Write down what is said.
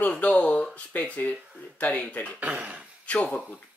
Plus două spețe tare interesante. Ce-au făcut?